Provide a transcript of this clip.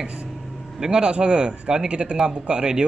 Dengar tak suara? Sekarang ni kita tengah buka radio.